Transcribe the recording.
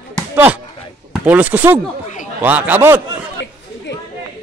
To. Pulos kusog. Wa kabot.